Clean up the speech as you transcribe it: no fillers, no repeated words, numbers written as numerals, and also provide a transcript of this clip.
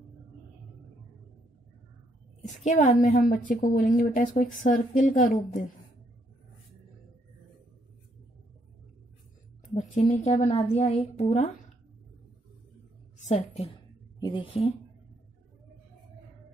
इसके बाद में हम बच्चे को बोलेंगे बेटा इसको एक सर्किल का रूप दे दो। तो बच्चे ने क्या बना दिया, एक पूरा सर्किल। ये देखिए।